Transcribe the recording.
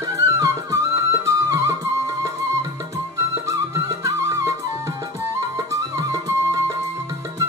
(no speech)